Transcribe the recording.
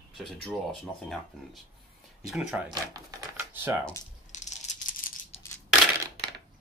So it's a draw, so nothing happens. He's going to try it again. So.